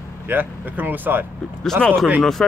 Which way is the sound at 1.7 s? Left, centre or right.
Centre.